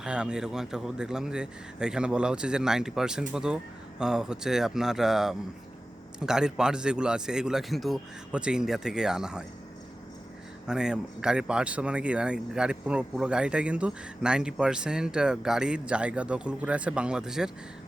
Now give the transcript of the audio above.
হ্যাঁ, আমি এরকম একটা খবর দেখলাম যে এখানে বলা হচ্ছে যে 90% মতো হচ্ছে আপনার গাড়ির পার্টস যেগুলো আছে এগুলো কিন্তু হচ্ছে ইন্ডিয়া থেকে আনা হয়। মানে গাড়ির পার্টস মানে কি, মানে গাড়ি পুরো পুরো গাড়িটা কিন্তু 90% গাড়ির জায়গা দখল করে আছে বাংলাদেশের।